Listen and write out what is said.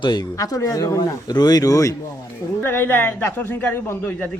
তো এইগু। আসলে দেখুন না। রুই, রুই। রুই লাগাইলে দাঁতর সিঙ্কারি বন্ধ হয়ে যায়।